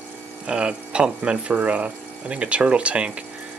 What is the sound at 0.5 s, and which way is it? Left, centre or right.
Speech, right.